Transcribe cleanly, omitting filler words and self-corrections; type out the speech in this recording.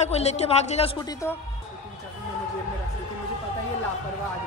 कोई लेके भाग जाएगा स्कूटी तो। 3-4 दिन मैंने जेब में रख ली थी, मुझे पता है ये लापरवाह।